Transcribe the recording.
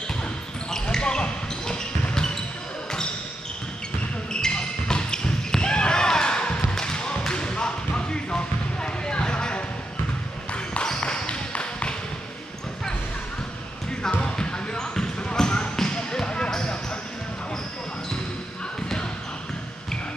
好，继续走，还有，继续打，还没有，还没关门。